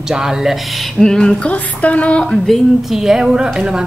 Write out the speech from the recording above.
Gialle. Costano 20,99 euro.